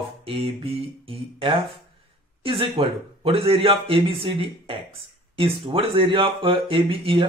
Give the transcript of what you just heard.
ABEF is equal to what is area of ABCD? X is to what is area of ABEF?